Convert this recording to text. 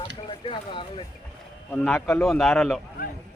ಒಂದು ನಾಲ್ಕಲ್ಲು, ಒಂದು ಆರಲ್ಲು.